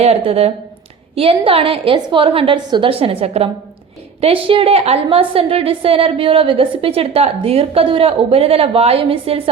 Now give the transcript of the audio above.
അടുത്തത്, എന്താണ് S-400 Sudarshana ചക്രം? റഷ്യയുടെ അൽമാസ് central designer bureau വികസിപ്പിച്ചെടുത്ത ദീർഘദൂര ഉപരിതല വായു മിസൈൽ.